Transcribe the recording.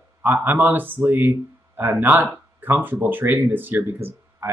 I'm honestly not comfortable trading this here because